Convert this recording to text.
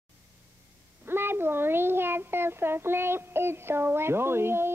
My brony has the first name is Joey. Joey.